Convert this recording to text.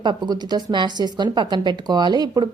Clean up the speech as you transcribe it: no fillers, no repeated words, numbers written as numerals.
పప్పు గుత్తితో స్మాష్ చేసుకొని పక్కన పెట్టుకోవాలి. ఇప్పుడు